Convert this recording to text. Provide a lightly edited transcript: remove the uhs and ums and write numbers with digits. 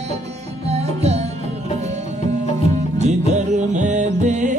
जिधर मैं।